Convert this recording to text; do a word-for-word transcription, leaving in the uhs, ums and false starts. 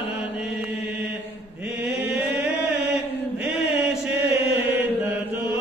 شدة.